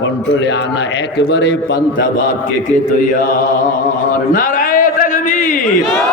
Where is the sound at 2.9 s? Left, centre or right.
Left.